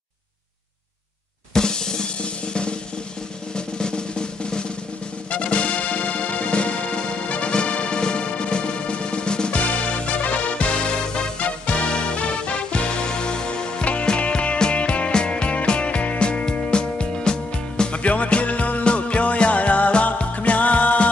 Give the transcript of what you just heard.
မပြောမဖြစ်လို့လို့ပြောရတာပါခမညာ။